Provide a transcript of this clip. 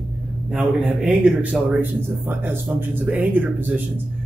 Now we're going to have angular accelerations as functions of angular positions.